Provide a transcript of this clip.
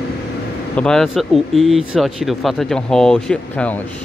车牌是5114号7路发车将好线开往。